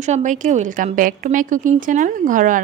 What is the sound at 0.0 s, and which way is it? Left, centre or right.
A woman's voice, right.